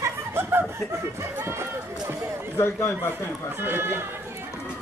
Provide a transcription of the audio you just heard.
It's okay, come fast, come fast. Okay.